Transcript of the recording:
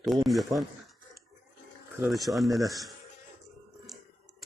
Doğum yapan kraliçe anneler.